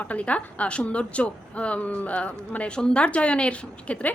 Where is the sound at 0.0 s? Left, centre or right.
Left.